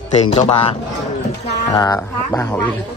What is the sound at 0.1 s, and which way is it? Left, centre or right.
A man's voice, centre.